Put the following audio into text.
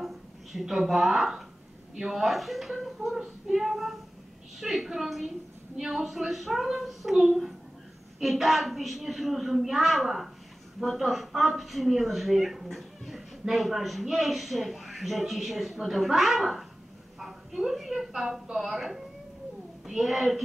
Czy to Bach? I o czym ten chór śpiewa? Przykro mi, nie usłyszałam słów. I tak byś nie zrozumiała, bo to w obcym języku. Najważniejsze, że ci się spodobała. A któż jest autorem? Wielki.